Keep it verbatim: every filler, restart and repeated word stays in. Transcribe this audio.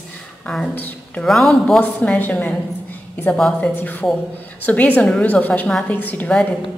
And the round bust measurement is about thirty-four. So based on the rules of Fashmatics, you divide the